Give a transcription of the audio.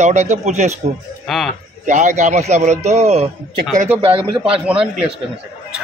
Doubt है तो पूछे इसको। हाँ। क्या क्या मसला बोले तो चेक करे तो बैग में से 5 फोन निकले इसके अंदर से।